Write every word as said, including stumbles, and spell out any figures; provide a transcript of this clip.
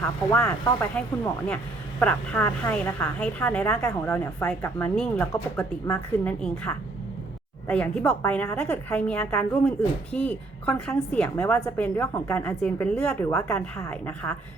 เพราะว่าต้องไปให้คุณหมอเนี่ยปรับธาตุให้นะคะ ให้ธาตุในร่างกายของเราเนี่ยไฟกลับมานิ่ง แล้วก็ปกติมากขึ้นนั่นเองค่ะ แต่อย่างที่บอกไปนะคะ ถ้าเกิดใครมีอาการร่วมอื่น ๆ ที่ค่อนข้างเสี่ยงไม่ว่าจะเป็นเรื่องของการอาเจียนเป็นเลือดหรือว่าการถ่ายนะคะ